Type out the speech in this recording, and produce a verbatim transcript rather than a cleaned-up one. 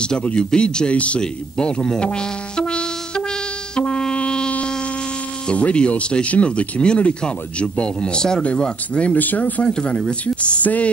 W B J C, Baltimore. The radio station of the Community College of Baltimore. Saturday Rocks. The name of the show, Frank Devaney with you. Say.